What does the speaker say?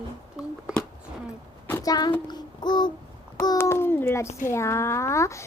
설정 꾹꾹 눌러주세요.